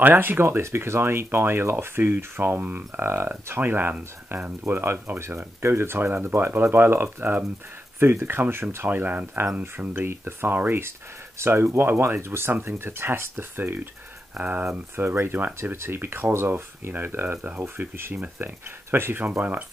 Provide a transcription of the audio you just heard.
I actually got this because I buy a lot of food from Thailand, and well, obviously I don't go to Thailand to buy it, but I buy a lot of food that comes from Thailand and from the Far East. So what I wanted was something to test the food for radioactivity because of, you know, the whole Fukushima thing, especially if I'm buying like